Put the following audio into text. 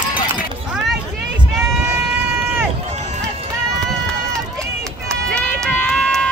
All right, defense! Let's go, defense! Defense!